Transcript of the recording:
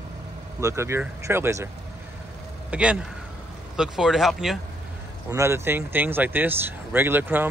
Look of your Trailblazer. Again, look forward to helping you. Another thing, things like this, regular chrome.